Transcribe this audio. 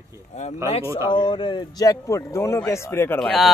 Max और jackpot दोनों के स्प्रे करवाए।